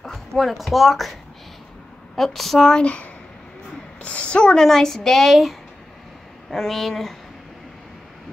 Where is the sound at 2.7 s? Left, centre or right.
Left; by 7.2 s centre.